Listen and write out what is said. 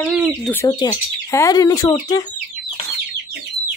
दूसरे होते हैं। खैर इन्हें छोड़ते।